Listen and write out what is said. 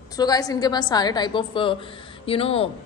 So guys, इनके पास सारे type of you know.